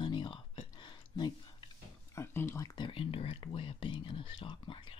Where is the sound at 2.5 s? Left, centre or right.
Left.